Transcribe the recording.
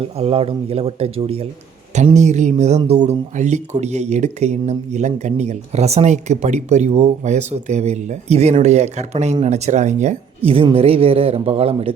அல்லாடும் இளவட்ட ஜோடிகள், தண்ணீரில் மிதந்தோடும் அள்ளிக்கொடியை எடுக்க எண்ணும் இளங்கன்னிகள். ரசனைக்கு படிப்பறிவோ வயசோ தேவையில்லை. இது என்னுடைய கற்பனைன்னு நினச்சிடாதீங்க. இது நிறைவேற ரொம்ப காலம்.